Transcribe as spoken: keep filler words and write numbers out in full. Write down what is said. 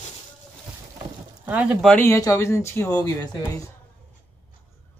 हाँ तो बड़ी है, चौबीस इंच की होगी वैसे गाइस।